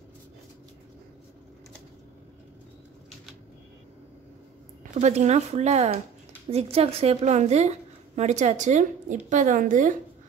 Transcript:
இப்போ பார்த்திங்கன்னா ஃபுல்லாக ஜிக்ஜாக் ஷேப்பில் வந்து மடித்தாச்சு. இப்போ அதை வந்து